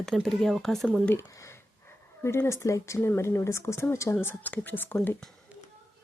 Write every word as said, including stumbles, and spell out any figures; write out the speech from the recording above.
పెరిగే అవకాశం ఉంది. వీడియో నచ్చితే లైక్ చేయండి. మరిన్ని వీడియోస్ కోసం మా ఛానల్ సబ్స్క్రైబ్ చేసుకోండి.